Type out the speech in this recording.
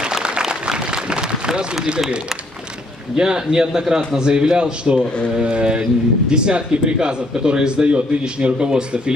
Здравствуйте, коллеги. Я неоднократно заявлял, что десятки приказов, которые издает нынешнее руководство.